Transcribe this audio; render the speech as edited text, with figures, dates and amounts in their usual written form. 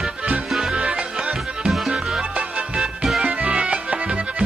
(no speech)